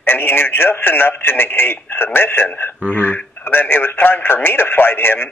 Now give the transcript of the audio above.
And he knew just enough to negate submissions. Mm-hmm. So then it was time for me to fight him.